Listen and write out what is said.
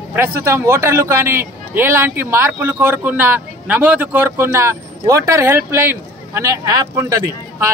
ప్రస్తుతం ఓటర్లు కానీ ఎలాంటి మార్పులు కోరుకున్నా, నమోదు కోరుకున్నా voter help line అనే యాప్ ఉంటుంది. ఆ